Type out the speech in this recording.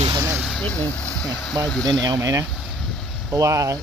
ข้างหน้าอีกนิดนึงนะว่าอยู่ในแนวไหมนะ เพราะว่า